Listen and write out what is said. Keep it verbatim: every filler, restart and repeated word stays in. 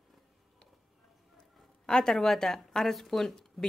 ఆ తర్వాత అర స్పూన్.